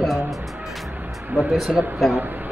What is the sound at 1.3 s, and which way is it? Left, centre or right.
Speech, right.